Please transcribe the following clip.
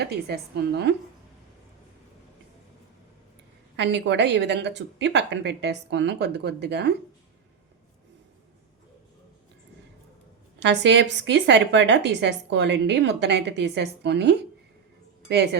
తీసేసుకుందాం. అన్నీ కూడా ఈ విధంగా చుట్టి పక్కన పెట్టేసుకుందాం కొద్ది కొద్దిగా. ఆ షేప్స్కి సరిపడా తీసేసుకోవాలండి. ముద్దనైతే తీసేసుకొని.